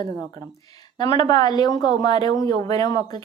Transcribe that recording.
എന്ന് നോക്കണം. നമ്മുടെ ബാല്യവും കൗമാരവും യൗവനവും ഒക്കെ.